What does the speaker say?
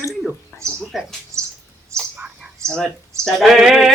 હવે. એ.